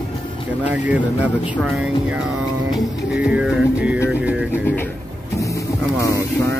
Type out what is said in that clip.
Can I get another train, y'all? Here, here, here, here. Come on, train.